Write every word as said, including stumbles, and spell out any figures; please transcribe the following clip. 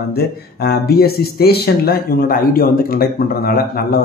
வந்து பிஎஸ்சி ஸ்டேஷனில் இவங்களோட ஐடியா வந்து கண்டக்ட் பண்ணுறதுனால நல்ல.